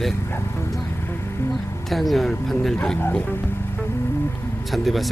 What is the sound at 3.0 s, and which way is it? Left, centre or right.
Speech, left.